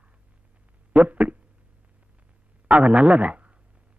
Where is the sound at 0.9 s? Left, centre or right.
Right.